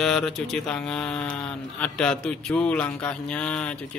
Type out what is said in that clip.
Cuci tangan. Ada 7 langkahnya cuci.